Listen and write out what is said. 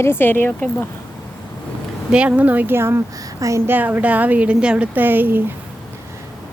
ശരി ശരി, ഓക്കെ. ദേ അങ്ങ് നോക്കി, അതിന്റെ അവിടെ ആ വീടിന്റെ അവിടുത്തെ ഈ.